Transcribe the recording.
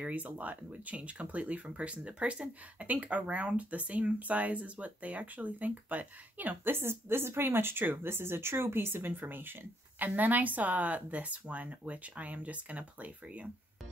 Varies a lot and would change completely from person to person. I think around the same size is what they actually think, but you know, this is pretty much true. This is a true piece of information. And then I saw this one, which I am just gonna play for you.